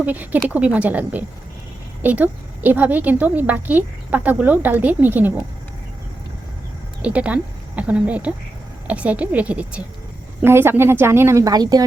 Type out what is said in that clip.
খেতে খুবই মজা লাগবে। এই তো এভাবেই কিন্তু আমি বাকি পাতাগুলো ডাল দিয়ে মেখে নেব। এটা টান। এখন আমরা এটা এক সাইডে রেখে দিচ্ছি। গাইস, আপনারা জানেন আমি বাড়িতে।